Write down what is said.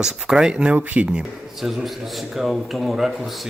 Вкрай необхідні. Ця зустріч цікава в тому ракурсі.